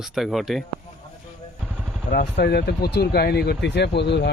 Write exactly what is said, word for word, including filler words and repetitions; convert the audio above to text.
অবস্থা ঘটে। রাস্তায় যাতে প্রচুর কাহিনী করতেছে, প্রচুর।